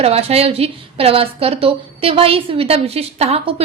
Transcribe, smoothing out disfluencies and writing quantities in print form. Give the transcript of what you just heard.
प्रवाशाऐवजी प्रवास करतो तेव्हा ही सुविधा विशेषतः उपयुक्त.